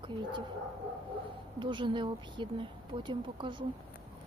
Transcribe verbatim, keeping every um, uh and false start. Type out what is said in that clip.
Квітів. Дуже необхідне. Потім покажу.